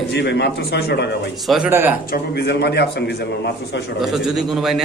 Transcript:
জি ভাই, মাত্র 600 টাকা ভাই। 600 টাকা। চকো গ্রিজেল মাদি, আফসান গ্রিজেল মাত্র 600 টাকা। দর্শক যদি কোনো ভাই।